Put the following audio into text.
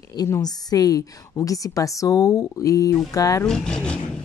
Eu não sei o que se passou e o carro.